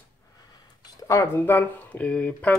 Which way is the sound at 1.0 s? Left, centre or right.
Left.